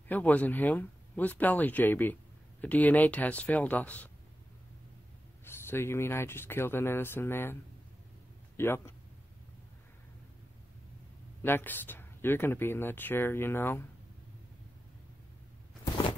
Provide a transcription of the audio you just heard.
It wasn't him. It was Belly JB. The DNA test failed us. So you mean I just killed an innocent man? Yep. Next, you're gonna be in that chair, you know.